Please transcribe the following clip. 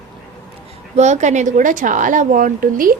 Work అనేది కూడా చాలా బాగుంటుంది.